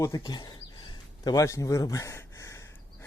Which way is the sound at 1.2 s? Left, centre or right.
Centre.